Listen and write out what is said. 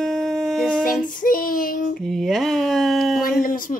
The same thing. Yeah. One of them.